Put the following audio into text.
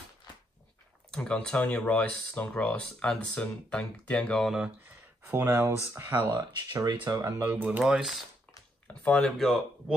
We've got Antonio Rice, Snodgrass, Anderson, Diangana, Fornals, Haller, Chicharito, and Noble and Rice. And finally, we've got